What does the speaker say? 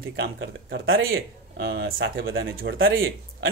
કામ કરતા રહીએ, સાથે બધાને જોડતા રહીએ. અને